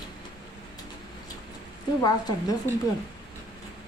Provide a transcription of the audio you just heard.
คือว่ากันเด้อเพื่อนๆ